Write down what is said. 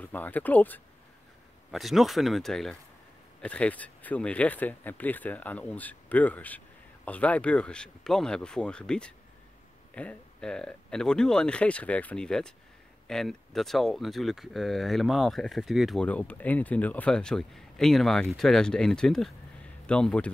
Maakt. Dat klopt, maar het is nog fundamenteler. Het geeft veel meer rechten en plichten aan ons burgers. Als wij burgers een plan hebben voor een gebied, hè, en er wordt nu al in de geest gewerkt van die wet, en dat zal natuurlijk helemaal geëffectueerd worden op 1 januari 2021. Dan wordt de